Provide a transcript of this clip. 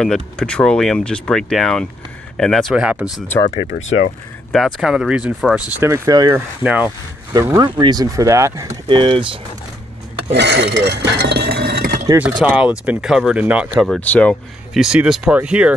And the petroleum just break down, and that's what happens to the tarpaper. So that's kind of the reason for our systemic failure. Now, the root reason for that is, let me see here. Here's a tile that's been covered and not covered. So if you see this part here,